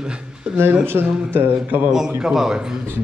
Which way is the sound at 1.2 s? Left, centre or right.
Right.